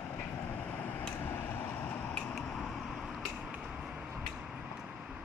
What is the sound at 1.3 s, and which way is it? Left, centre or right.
Vehicle, left.